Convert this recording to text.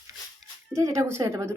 যে যেটা খুশি হতে পারে।